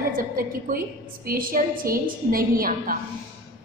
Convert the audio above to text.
है जब तक कि कोई स्पेशल चेंज नहीं आता।